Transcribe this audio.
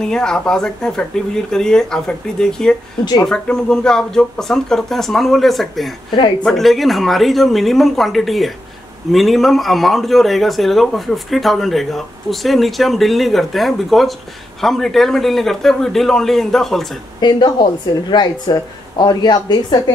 नहीं है, आप आ सकते हैं, फैक्ट्री विजिट करिए, आप फैक्ट्री देखिए और फैक्ट्री में घूम के आप जो पसंद करते हैं सामान वो ले सकते हैं। बट लेकिन हमारी जो मिनिमम क्वांटिटी है, मिनिमम अमाउंट जो रहेगा सेल का वो 50,000 रहेगा, उससे नीचे हम डील नहीं करते हैं, because हम रिटेल में डील नहीं करते, we deal only in the wholesale. In the wholesale, right sir. और ये आप देख सकते हैं।